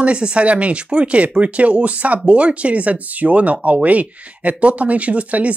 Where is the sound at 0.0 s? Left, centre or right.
Right.